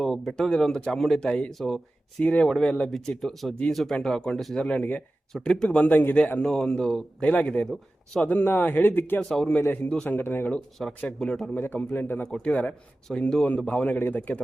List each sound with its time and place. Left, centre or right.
0.0 s a man's voice: centre
1.5 s a man's voice: centre
2.2 s a man's voice: centre
4.6 s a man's voice: centre
5.3 s a man's voice: centre
6.4 s speech: centre
8.4 s a man's voice: left
9.3 s speech: centre
10.1 s a man's voice: left
10.8 s speech: centre
11.6 s a man's voice: left
12.2 s a man's voice: centre